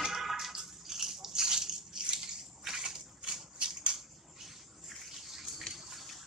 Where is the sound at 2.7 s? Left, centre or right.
Right.